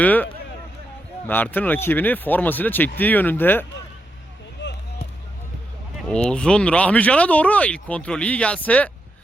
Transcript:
Mert'in rakibini formasıyla çektiği yönünde. Oğuz'un Rahmican'a doğru ilk kontrol iyi gelse.